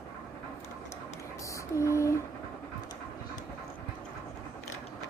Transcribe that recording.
Let's see.